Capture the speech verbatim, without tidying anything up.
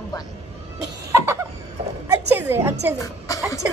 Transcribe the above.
One. अच्छे से अच्छे से अच्छे।